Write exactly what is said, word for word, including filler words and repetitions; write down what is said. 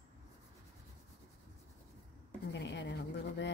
I'm gonna add in a little bit.